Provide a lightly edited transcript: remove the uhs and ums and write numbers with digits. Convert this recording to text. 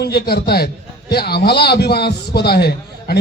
जे करतायत ते आम्हाला अभिमानास्पद आहे. आणि